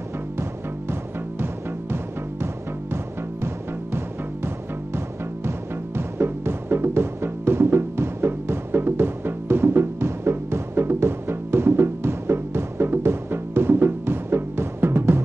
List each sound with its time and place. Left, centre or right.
4.9 s music: right